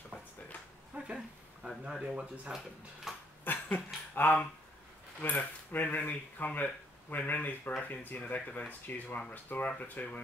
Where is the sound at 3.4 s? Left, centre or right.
Left.